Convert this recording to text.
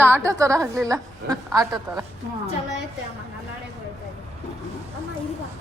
Auto ಥರ ಆಗಲಿಲ್ಲ, auto ಥರ. ಚೆನ್ನಾಗೈತೆ ಅಮ್ಮ, ನಾನು ನಾಳೆ ಬರ್ತಾ ಇದ್ದೀನಿ. ಅಮ್ಮ, ಇಲ್ಲಿ ಬಾ.